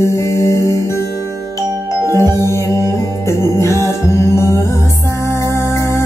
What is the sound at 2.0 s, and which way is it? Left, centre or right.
Music, left.